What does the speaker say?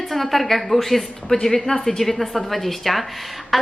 Co na targach, bo już jest po 19, 19:20, ale